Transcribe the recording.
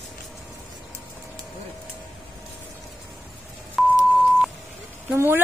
No mula.